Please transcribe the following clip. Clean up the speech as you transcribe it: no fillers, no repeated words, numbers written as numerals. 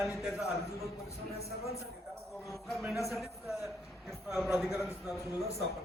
आणि त्याचा आजूबाजू परिसर या सर्वांसाठी, त्यांना रोजगार मिळण्यासाठीच हे प्राधिकरण सुद्धा स्थापन.